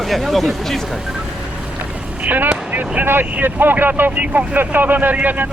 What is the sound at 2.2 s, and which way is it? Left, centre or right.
Speech, right.